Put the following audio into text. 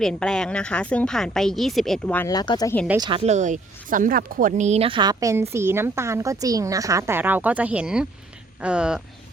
ปลี่ยนแปลงนะคะ ซึ่งผ่านไป 21 วันแล้วก็จะเห็นได้ชัดเลยสำหรับขวดนี้นะคะ เป็นสีน้ำตาลก็จริงนะคะ แต่เราก็จะเห็น